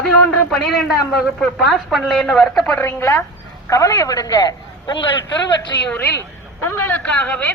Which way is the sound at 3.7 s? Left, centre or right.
Left.